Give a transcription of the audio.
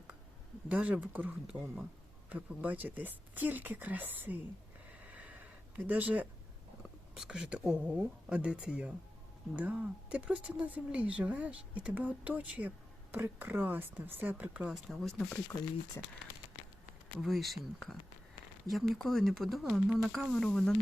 Даже вокруг дома ви побачите стільки краси. Ви даже скажете: "Ого, а де це я?" Да. Ти просто на землі живеш, і тебе оточує прекрасно, все прекрасно. Ось, наприклад, дивіться, вишенька. Я б ніколи не подумала, але на камеру вона.